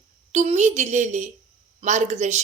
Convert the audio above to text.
तुम्ही दिलेले मार्गदर्शन.